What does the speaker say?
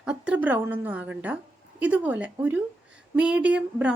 അത്ര ബ്രൗൺ ഒന്നും ആകണ്ട. ഇതുപോലെ ഒരു മീഡിയം ബ്രൗൺ.